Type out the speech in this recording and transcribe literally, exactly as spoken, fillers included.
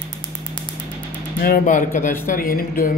Merhaba arkadaşlar, yeni bir dövme.